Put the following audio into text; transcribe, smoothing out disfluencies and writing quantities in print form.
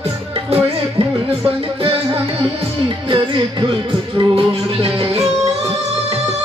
कोई फूल बन के हम तेरी जुल्फ चूमते।